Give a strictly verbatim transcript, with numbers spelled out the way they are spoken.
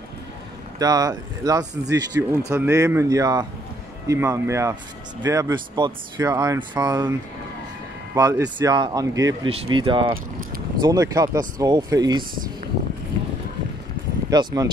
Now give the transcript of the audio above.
Da lassen sich die Unternehmen ja immer mehr Werbespots für einfallen, weil es ja angeblich wieder so eine Katastrophe ist, dass man